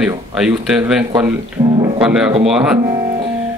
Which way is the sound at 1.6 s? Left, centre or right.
Right.